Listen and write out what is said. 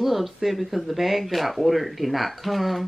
A little upset because the bag that I ordered did not come.